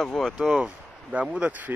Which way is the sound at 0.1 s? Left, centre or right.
Centre.